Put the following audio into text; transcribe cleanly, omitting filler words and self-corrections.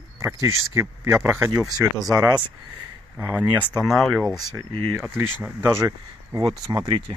Практически я проходил все это за раз, не останавливался и отлично. Даже вот смотрите.